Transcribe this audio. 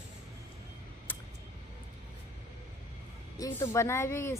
एक तो बनाए भी।